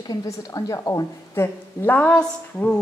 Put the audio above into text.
You can visit on your own. The last room.